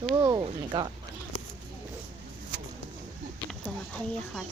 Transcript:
โอ้ my god จระเข้ค่ะ